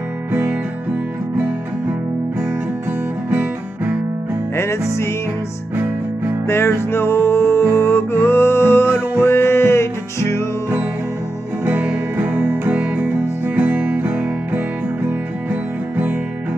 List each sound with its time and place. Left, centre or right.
0.3 s music: centre
3.3 s music: right
4.6 s music: left
6.4 s music: left
11.6 s music: right